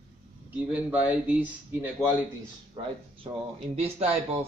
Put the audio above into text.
given by these inequalities, right? So in this type of